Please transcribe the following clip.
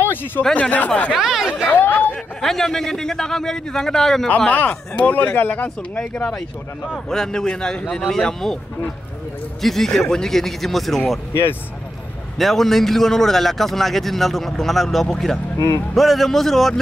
Oshisho. Penyo nibaya. Penyo mikinting'idaka amu ekijito ng'idaka mibaya. Amaa olorika le council ng'ae igirara aisho tenakop? Ore enewueji naa keshi tenewueji amu kitii Keekonyokie nikitii Mosiro Ward. Yes. Neeku naa enkilikuana olorika le council naa ketii naa iltung'anak loo pokira. Naa ore te Mosiro Ward.